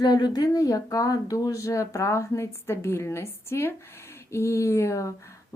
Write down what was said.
Для людини, яка дуже прагне стабільності і